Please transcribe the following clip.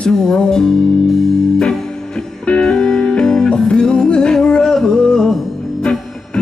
To Rome. I feel wherever.